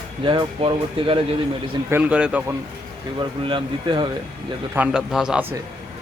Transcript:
যাই হোক, পরবর্তীকালে যদি মেডিসিন ফেল করে তখন টিউবারকুলিনাম দিতে হবে, যেহেতু ঠান্ডার ধাস আছে।